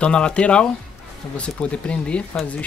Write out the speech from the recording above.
Então na lateral, para você poder prender, fazer o